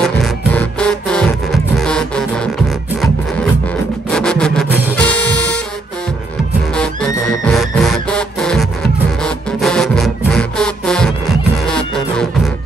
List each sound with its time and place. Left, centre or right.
0.0 s music: centre
4.1 s music: centre
6.7 s music: centre